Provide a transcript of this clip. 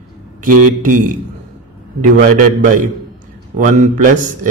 KT divided by 1 plus